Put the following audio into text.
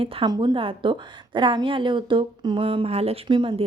थांबून राहतो. तर आम्ही आलो होतो महालक्ष्मी मंदिर.